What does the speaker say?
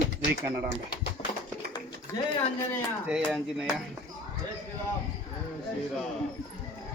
Jai Kannadambe. Jai Anjaneya. Jai Anjaneya. Shriram.